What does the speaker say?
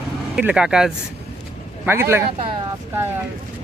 मागितलं काका आज? मागितलं का?